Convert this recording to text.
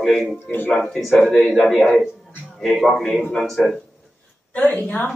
इम्प्लांटची surgery झाली आहे. हे cochlear implant sir. तर ह्या.